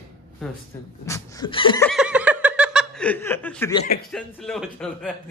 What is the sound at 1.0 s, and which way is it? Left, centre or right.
Laughter, centre.